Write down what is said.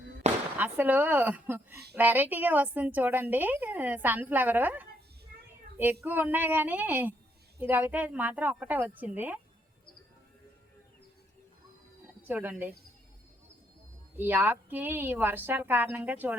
అసలు వెరైటీగా వస్తుంది చూడండి సన్ఫ్లవర్. ఎక్కువ ఉన్నాయి కానీ ఇది అయితే మాత్రం ఒక్కటే వచ్చింది చూడండి. ఈ ఆకుకి ఈ వర్షాల కారణంగా చూడండి.